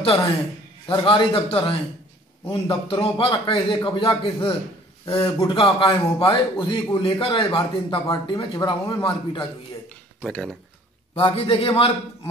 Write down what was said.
दफ्तर हैं, सरकारी दफ्तर हैं, उन दफ्तरों पर कैसे कब्जा किस गुटका कायम हो पाए, उसी को लेकर भारतीय जनता पार्टी में छिबरामऊ में मारपीट आज हुई है। मैं कहना बाकी देखिए,